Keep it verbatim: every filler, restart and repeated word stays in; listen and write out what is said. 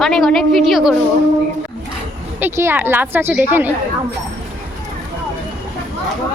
অনেক অনেক ভিডিও করবো। এই কি লাস্ট আছে দেখে নে।